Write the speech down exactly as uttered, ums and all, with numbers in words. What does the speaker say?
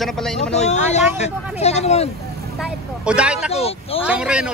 Na pala ini Manoy. Ah, diet po kami. Teka naman. Diet po. O diet ako sa Moreno.